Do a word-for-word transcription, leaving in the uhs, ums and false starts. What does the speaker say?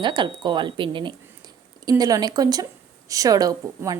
కలుపుకోవాలి పిండిని. ఇందులోనే కొంచెం సోడా ఉప్పు, వన్.